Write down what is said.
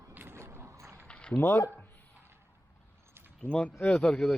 Duman. Duman. Evet arkadaşlar.